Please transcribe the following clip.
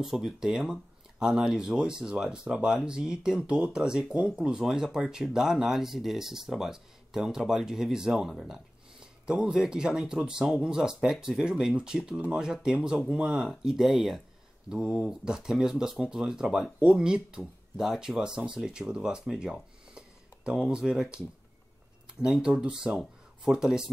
Sobre o tema, analisou esses vários trabalhos e tentou trazer conclusões a partir da análise desses trabalhos. Então é um trabalho de revisão, na verdade. Então vamos ver aqui já na introdução alguns aspectos, e vejam bem, no título nós já temos alguma ideia até mesmo das conclusões do trabalho. O mito da ativação seletiva do vasto medial. Então vamos ver aqui. Na introdução, fortalecimento